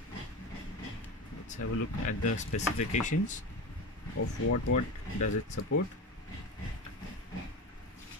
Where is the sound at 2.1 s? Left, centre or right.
Left.